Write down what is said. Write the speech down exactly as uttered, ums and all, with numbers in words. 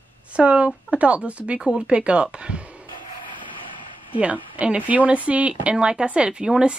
So I thought this would be cool to pick up. Yeah, and if you want to see, and like I said, if you want to see